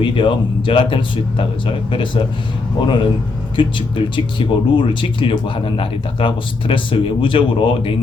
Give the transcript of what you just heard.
오히려 문제가 될 수 있다. 그죠? 그래서 오늘은 규칙들 지키고 룰을 지키려고 하는 날이다. 그리고 스트레스 외부적으로.